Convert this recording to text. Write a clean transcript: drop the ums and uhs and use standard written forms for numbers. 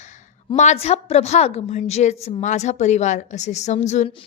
माझा प्रभाग म्हणजेच माझा परिवार असे समजून.